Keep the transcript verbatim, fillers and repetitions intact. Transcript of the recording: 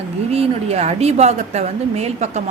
கிரியினுடைய அடிபாகத்தை வந்து மேல் பக்கமாக.